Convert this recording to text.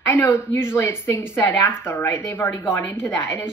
I know usually it's things said after, right? They've already gone into that. And it's